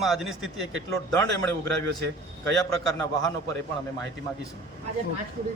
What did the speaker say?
આજની સ્થિતિએ કેટલો દંડ એમણે ઉઘરાવ્યો છે, કયા પ્રકારના વાહનો પર, એ પણ અમે માહિતી માગીશું. આજે 5 કોટી.